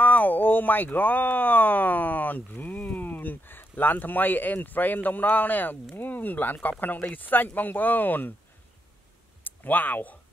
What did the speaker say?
Oh my god ឡានថ្មី in frame តំណងនេះឡានកប់ក្នុងដីសាច់បងប្អូន។ Wow.